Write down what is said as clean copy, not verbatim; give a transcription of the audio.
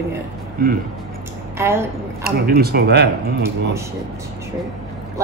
Give me some of that. Oh my god. Oh shit, true.